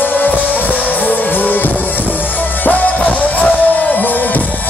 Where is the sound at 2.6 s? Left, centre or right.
Left.